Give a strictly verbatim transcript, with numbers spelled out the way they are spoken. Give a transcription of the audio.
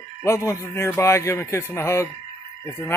Loved ones are nearby, give them a kiss and a hug. If they're not